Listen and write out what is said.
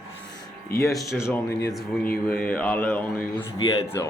Jeszcze żony nie dzwoniły, ale one już wiedzą.